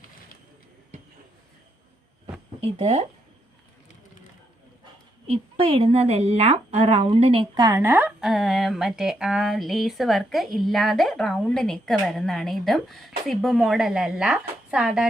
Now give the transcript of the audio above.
ഇത് ഇപ്പം ഇടുന്നതെല്ലാം റൗണ്ട് നെക്കാണ്. മറ്റേ ആ ലേസ് വർക്ക് ഇല്ലാതെ റൗണ്ട് നെക്ക് വരുന്നതാണ്. ഇതും സിബ് മോഡലല്ല, സാധാ.